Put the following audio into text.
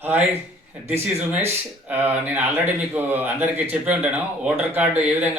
Hi, this is Umesh. నేను already మీకు అందరికీ చెప్పి ఉంటాను, ఓటర్ కార్డు ఏ విధంగా.